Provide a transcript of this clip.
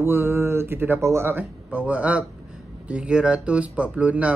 Kita dah power up eh. Power up 346.